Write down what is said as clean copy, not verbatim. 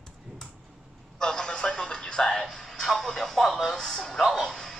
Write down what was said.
他们3周的比赛，差不多得换了四五张老。